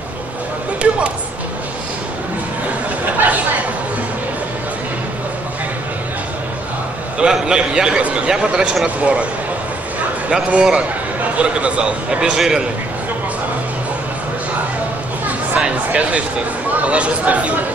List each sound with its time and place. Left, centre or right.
3.2 s chatter: right
7.2 s a man's voice: centre
10.3 s a man's voice: centre
15.2 s speech: right